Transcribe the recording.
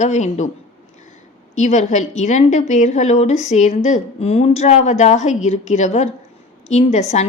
வேண்டும். இவர்கள் இரண்டு பேர்களோடு சேர்ந்து மூன்றாவதாக இருக்கிறவர் இந்த.